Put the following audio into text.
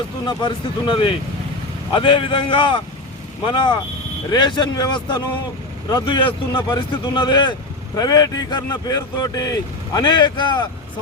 చేస్తున్న పరిస్థితి ఉన్నది. అదేవిధంగా మన రేషన్ వ్యవస్థను రద్దు చేస్తున్న పరిస్థితి ఉన్నది. ప్రైవేటీకరణ పేరుతోటి అనేక